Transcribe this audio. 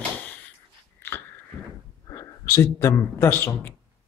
Sitten tässä on.